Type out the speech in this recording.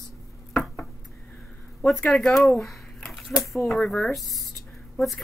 What's got to go? The Fool reversed. What's